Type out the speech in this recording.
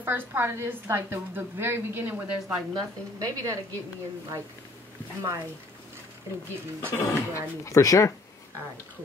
First part of this, like the very beginning where there's like nothing, maybe that'll get me in like it'll get me where I need to For sure. All right, cool.